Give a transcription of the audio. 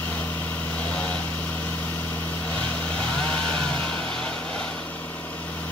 (no speech)